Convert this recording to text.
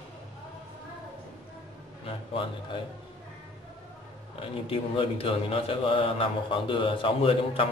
Này, các bạn thể thấy. Đấy, nhịp tim của người bình thường thì nó sẽ nằm vào khoảng từ 60 đến 100.